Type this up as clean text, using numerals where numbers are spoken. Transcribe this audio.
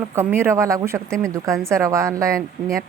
कमी रवा लागू शकते. मी दुकानचा रवा आणला आहे.